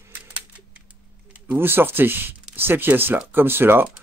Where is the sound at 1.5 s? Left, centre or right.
Right.